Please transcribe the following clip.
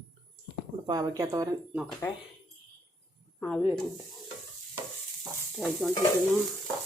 ഇവിടെ പാവയ്ക്കാത്തോരൻ നോക്കട്ടെ, ആവി വരുന്നുണ്ട്, കഴിക്കൊണ്ടിരിക്കുന്നു.